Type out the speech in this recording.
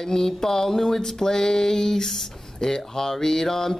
Meatball knew its place. It hurried on.